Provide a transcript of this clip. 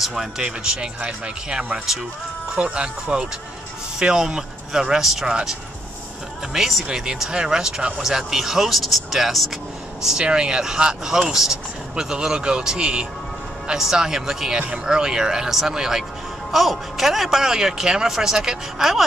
When David shanghaied my camera to quote-unquote film the restaurant. Amazingly, the entire restaurant was at the host's desk staring at hot host with the little goatee. I saw him looking at him earlier and I was suddenly like, oh, can I borrow your camera for a second?